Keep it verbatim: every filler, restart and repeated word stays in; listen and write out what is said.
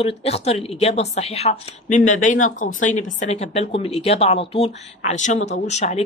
اختر الإجابة الصحيحة مما بين القوسين، بس أنا كاتبه لكم الإجابة على طول علشان ما أطولش عليكم.